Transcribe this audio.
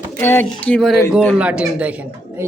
একেবারে গোল লাটিম দেখেন।